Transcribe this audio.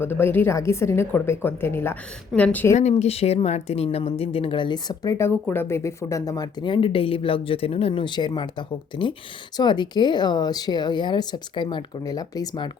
ಬರೀ ರಾಗಿ ಸರಿನೇ ಕೊಡಬೇಕು ಅಂತೇನಿಲ್ಲ. ನಾನು ನಿಮಗೆ ಶೇರ್ ಮಾಡ್ತೀನಿ ಇನ್ನು ಮುಂದಿನ ದಿನಗಳಲ್ಲಿ. ಸಪ್ರೇಟಾಗೂ ಕೂಡ ಬೇಬಿ ಫುಡ್ ಅಂತ ಮಾಡ್ತೀನಿ and daily vlog ಜೊತೆನೂ ನಾನು ಶೇರ್ ಮಾಡ್ತಾ ಹೋಗ್ತೀನಿ. ಸೊ ಅದಕ್ಕೆ ಯಾರು ಸಬ್ಸ್ಕ್ರೈಬ್ ಮಾಡ್ಕೊಂಡಿಲ್ಲ, ಪ್ಲೀಸ್ ಮಾಡ್ಕೊಳ್ಳಿ.